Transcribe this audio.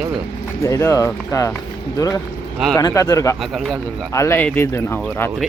ಇದು ದುರ್ಗ, ಕನಕದುರ್ಗ. ಕನಕದುರ್ಗ. ಅಲ್ಲೇ ಇದ್ದಿದ್ದು ನಾವು ರಾತ್ರಿ.